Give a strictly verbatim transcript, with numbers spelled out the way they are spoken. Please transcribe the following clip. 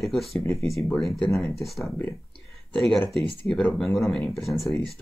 Recursively feasible e internamente stabile. Tali caratteristiche però vengono meno in presenza di disturbi.